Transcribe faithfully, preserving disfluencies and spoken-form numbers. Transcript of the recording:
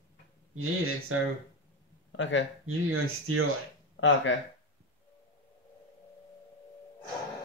You need it, so Okay. You need to go steal it. Okay.